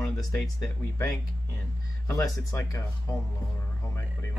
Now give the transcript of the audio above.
One of the states that we bank in, unless it's like a home loan or a home equity loan.